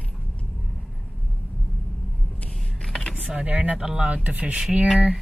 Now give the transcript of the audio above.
So they're not allowed to fish here.